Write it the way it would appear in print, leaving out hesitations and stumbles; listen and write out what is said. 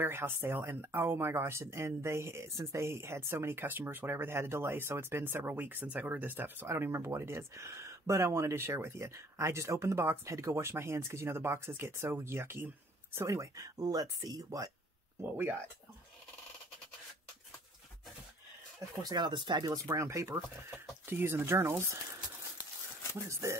Warehouse sale, and oh my gosh, and they, since they had so many customers, whatever, they had a delay, so it's been several weeks since I ordered this stuff, so I don't even remember what it is, but I wanted to share with you. I just opened the box and had to go wash my hands because, you know, the boxes get so yucky. So anyway, let's see what we got. Of course, I got all this fabulous brown paper to use in the journals. What is this?